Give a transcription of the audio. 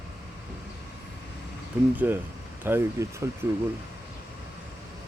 분재, 다육이 철쭉을.